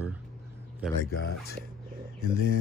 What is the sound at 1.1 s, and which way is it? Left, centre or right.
Speech, left.